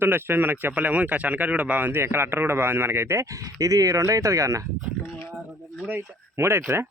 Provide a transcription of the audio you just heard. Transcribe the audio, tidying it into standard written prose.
ఉండొచ్చు మనకు చెప్పలేము. ఇంకా శనకాలు కూడా బాగుంది, ఇంకా అట్టర్ కూడా బాగుంది మనకైతే. ఇది రెండు అవుతుంది కదా అన్న? మూడు అవుతుందా?